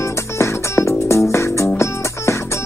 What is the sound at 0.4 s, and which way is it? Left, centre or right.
Music, left.